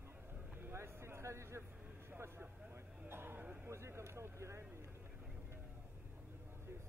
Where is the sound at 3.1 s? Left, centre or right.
Right.